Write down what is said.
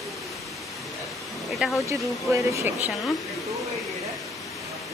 ଏଇଟା ହେଉଛି ରୁପୱେର ସେକ୍ସନ୍।